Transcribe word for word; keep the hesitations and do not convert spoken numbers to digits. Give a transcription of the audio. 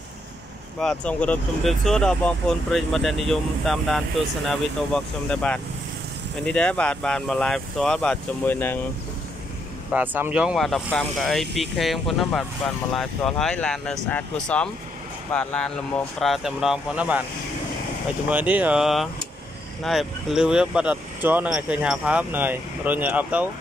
បាទសូមគោរពជម្រាបសួរដល់បងប្អូនប្រិយមិត្តដែលនិយមតាមដានទស្សនាវីដេអូរបស់ខ្ញុំដែរបាទថ្ងៃនេះដែរបាទបានមក live ផ្ទាល់បាទជាមួយនឹងបាទសាំយ៉ុងបាទដប់ប្រាំកៅអី ពីរ K បងប្អូនណាបាទបានមក live ផ្ទាល់ហើយឡាននៅស្អាតគួរសមបាទឡានល្មមប្រើតែម្ដងបងប្អូនណាបាទហើយជាមួយនេះអឺណែពលឺវាបិទអត់ជាប់ហ្នឹងហើយឃើញហាបហាបហ្នឹងហើយរុញឲ្យអប់ទៅ។